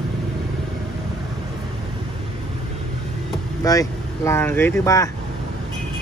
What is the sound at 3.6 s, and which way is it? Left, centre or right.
Speech, centre.